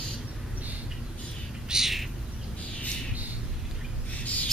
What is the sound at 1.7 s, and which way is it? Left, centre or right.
Bird, centre.